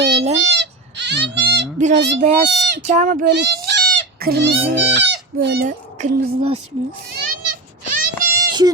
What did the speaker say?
Böyle. Biraz beyaz sanki ama böyle kırmızı, böyle kırmızılaşmış. Şu.